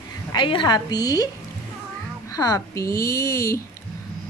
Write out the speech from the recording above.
Are you happy? Happy.